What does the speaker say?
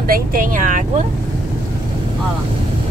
Também tem água. Ó lá.